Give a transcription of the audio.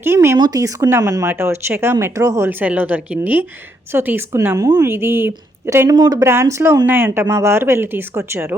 మేము తీసుకున్నాం అనమాట. వచ్చాక మెట్రో హోల్సేల్లో దొరికింది. సో తీసుకున్నాము. ఇది 2-3 బ్రాండ్స్లో ఉన్నాయంట, మా వారు వెళ్ళి తీసుకొచ్చారు.